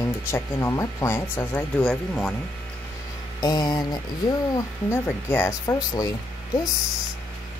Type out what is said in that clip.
To check in on my plants as I do every morning, and you'll never guess. Firstly, this